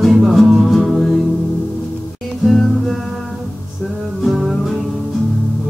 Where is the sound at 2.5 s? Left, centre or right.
Centre.